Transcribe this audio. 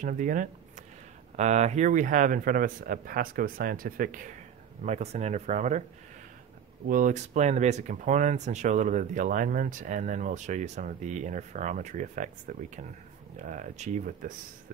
Of the unit. Here we have in front of us a Pasco Scientific Michelson interferometer. We'll explain the basic components and show a little bit of the alignment, and then we'll show you some of the interferometry effects that we can achieve with this.